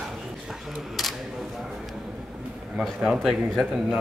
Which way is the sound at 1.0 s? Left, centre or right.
Centre.